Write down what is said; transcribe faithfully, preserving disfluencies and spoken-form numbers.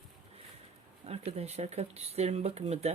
Arkadaşlar, kaktüslerin bakımı da.